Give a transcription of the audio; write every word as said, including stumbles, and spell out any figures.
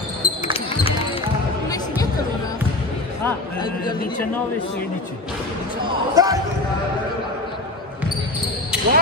Non hai segnato allora? Ah, eh, diciannove sedici.